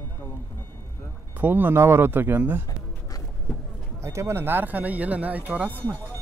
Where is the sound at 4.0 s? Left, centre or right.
Right.